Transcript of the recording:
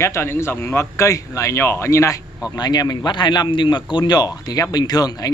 Ghép cho những dòng loa cây loại nhỏ như này, hoặc là anh em mình bắt 25 nhưng mà côn nhỏ thì ghép bình thường. Anh.